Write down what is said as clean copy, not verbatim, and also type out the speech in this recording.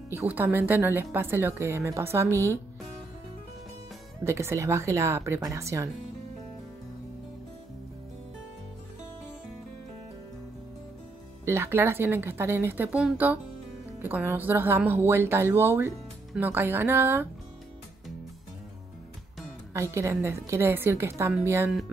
Y justamente no les pase lo que me pasó a mí, de que se les baje la preparación. Las claras tienen que estar en este punto, que cuando nosotros damos vuelta al bowl no caiga nada. Ahí quiere decir que están bien.